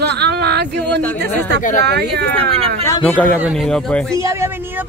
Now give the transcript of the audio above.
Ah, qué bonita es esta playa. Nunca había venido, pues. Sí, había venido.